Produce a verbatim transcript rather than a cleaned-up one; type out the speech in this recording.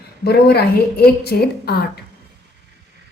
बरोबर आहे एक छेद आठ.